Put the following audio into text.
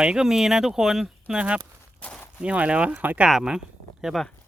อยก็มีนะทุกคนนะครับ นี่หอยอะไรวะหอยกาบมั้งใช่ปะ